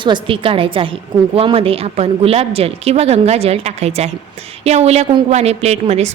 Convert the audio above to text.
स्वस्तिक काढायचं आहे. कुंकवामध्ये आपण गुलाबजल किंवा गंगाजल टाकायचं आहे. या ओल्या कुंकवाने प्लेटमध्ये.